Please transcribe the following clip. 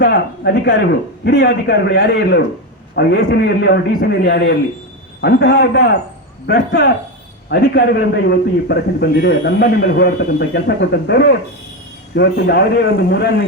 ಅಧಿಕಾರಿಗಳು, ಹಿರಿಯ ಅಧಿಕಾರಿಗಳು ಯಾರೇ ಇರಲಿ, ಅವರು ಅವ್ರು ಎಸಿನೇ ಇರಲಿ, ಅವ್ರು ಡಿಸಿನೇ ಇರಲಿ, ಯಾರೇ ಇರಲಿ, ಅಂತಹ ಒಬ್ಬ ಭ್ರಷ್ಟ ಅಧಿಕಾರಿಗಳಿಂದ ಇವತ್ತು ಈ ಪರಿಸ್ಥಿತಿ ಬಂದಿದೆ. ನಮ್ಮ ನಿಮ್ಮಲ್ಲಿ ಹೋರಾಡ್ತಕ್ಕಂಥ ಕೆಲಸ ಕೊಟ್ಟಂತವರು ಇವತ್ತು ಯಾವುದೇ ಒಂದು ಮೂರನೇ.